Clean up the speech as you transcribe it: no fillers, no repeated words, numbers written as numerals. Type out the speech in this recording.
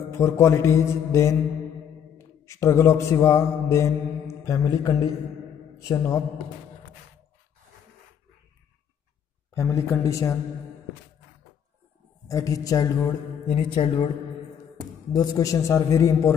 Four qualities, then struggle of Shiva, then family condition at his childhood, in his childhood. Those questions are very important.